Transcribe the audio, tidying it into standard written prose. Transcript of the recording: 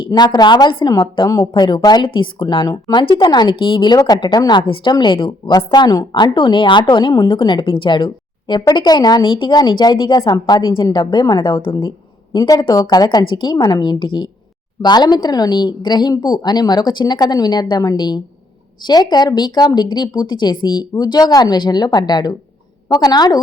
నాకు రావాల్సిన మొత్తం 30 రూపాయలు తీసుకున్నాను. మంచితనానికి విలువ కట్టడం నాకు ఇష్టం లేదు. వస్తాను అంటూనే ఆటోని ముందుకు నడిపించాడు. ఎప్పటికైనా నీతిగా నిజాయితీగా సంపాదించిన డబ్బే మనదవుతుంది. ఇంతటితో కథ కంచికి, మనం ఇంటికి. బాలమిత్రంలోని గ్రహింపు అనే మరొక చిన్న కథను వినేద్దామండి. శేఖర్ బీకామ్ డిగ్రీ పూర్తి చేసి ఉద్యోగాన్వేషణలో పడ్డాడు. ఒకనాడు.